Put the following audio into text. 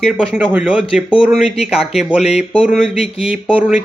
আজকের প্রশ্নটা হইল যে পৌরনীতি কাকে বলে, পৌরনীতি কি, পৌরনীতি।